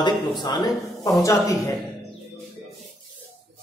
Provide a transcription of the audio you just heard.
अधिक नुकसान पहुंचाती है।